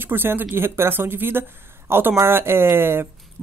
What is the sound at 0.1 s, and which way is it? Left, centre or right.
Speech, right.